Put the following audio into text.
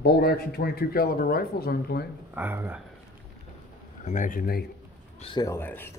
Bolt action 22 caliber rifles unclaimed. I imagine they sell that stuff.